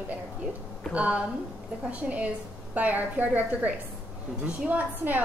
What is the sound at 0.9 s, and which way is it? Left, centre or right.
A woman's voice, centre.